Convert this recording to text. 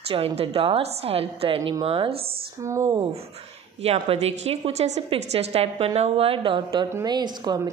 Join the dots, help the animals move. यहाँ पर देखिए कुछ ऐसे पिक्चर्स टाइप बना हुआ है डॉट डॉट में, इसको हमें।